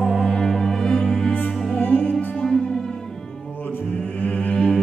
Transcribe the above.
숲을.